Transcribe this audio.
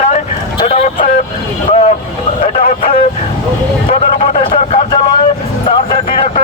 যেটা হচ্ছে এটা হচ্ছে প্রধান উপদেষ্টার কার্যালয়ে তার যে ডিরেক্টর।